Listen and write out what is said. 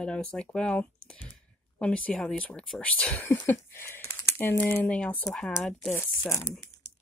I was like, well, let me see how these work first. And then they also had this